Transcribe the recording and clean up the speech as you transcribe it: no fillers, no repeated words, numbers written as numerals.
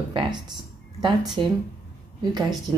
Best. That team, you guys did.